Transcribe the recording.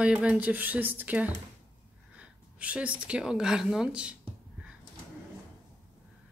Je będzie wszystkie ogarnąć.